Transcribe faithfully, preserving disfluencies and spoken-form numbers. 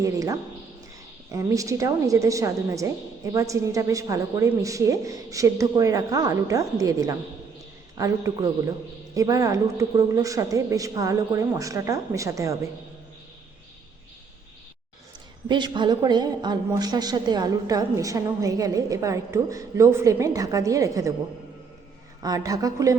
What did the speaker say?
দিয়ে দিলাম। মিষ্টিটাও নিজেদের স্বাদ অনুযায়ী। এবার চিনিটা বেশ ভালো করে মিশিয়ে সেদ্ধ করে রাখা আলুটা দিয়ে দিলাম, আলুর টুকরোগুলো। এবার আলুর টুকরোগুলোর সাথে বেশ ভালো করে মশলাটা মেশাতে হবে। বেশ ভালো করে মশলার সাথে আলুটা মেশানো হয়ে গেলে এবার একটু লো ফ্লেমে ঢাকা দিয়ে রেখে দেবো। আর ঢাকা খুলে।